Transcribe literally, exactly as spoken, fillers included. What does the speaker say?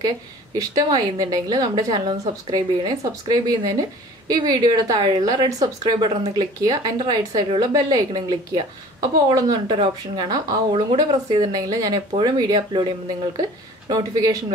ഇഷ്ടമായി എന്നുണ്ടെങ്കിൽ നമ്മുടെ ചാനൽ ഒന്ന് സബ്സ്ക്രൈബ് ചെയ്യണേ. സബ്സ്ക്രൈബ് ചെയ്യുന്നതിന് ഈ വീഡിയോയുടെ താഴെയുള്ള red subscribe button ഒന്ന് ക്ലിക്ക് ചെയ്യുക. അതിൻ്റെ റൈറ്റ് സൈഡിലുള്ള ബെൽ ഐക്കണും ക്ലിക്ക് ചെയ്യുക. അപ്പോൾ ഓളെന്ന് പറഞ്ഞിട്ടൊരു ഓപ്ഷൻ കാണാം. ആ ഓളും കൂടെ പ്രസ് ചെയ്തിട്ടുണ്ടെങ്കിൽ ഞാൻ എപ്പോഴും വീഡിയോ അപ്ലോഡ് ചെയ്യുമ്പോൾ നിങ്ങൾക്ക് നോട്ടിഫിക്കേഷൻ.